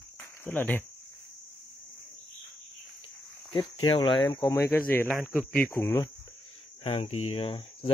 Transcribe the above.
Rất là đẹp. Tiếp theo là em có mấy cái rể lan cực kỳ khủng luôn. Hàng thì.